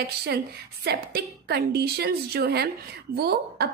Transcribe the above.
Septic conditions जो हैं वो।